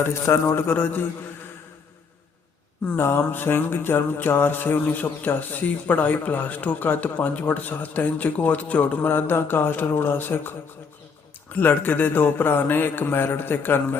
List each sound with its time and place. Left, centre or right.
0.0 s a man's voice: left
0.5 s music: left
3.0 s music: left
11.5 s music: left